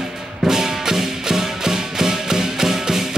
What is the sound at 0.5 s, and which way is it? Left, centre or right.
Music, centre.